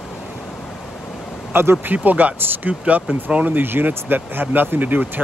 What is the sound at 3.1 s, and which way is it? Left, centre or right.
Speech, right.